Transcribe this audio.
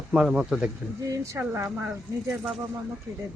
মার মতো দেখবেন? জি ইনশাল্লাহ, আমার নিজের বাবা মার মতোই দেখব।